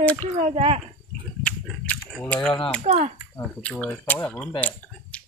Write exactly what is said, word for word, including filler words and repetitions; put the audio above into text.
Ủa lời ra nè. Ờ, của tôi sáu giờ cũng bè.